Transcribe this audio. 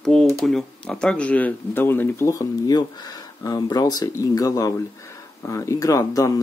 по окуню, а также довольно неплохо на нее брался и голавль. Игра данной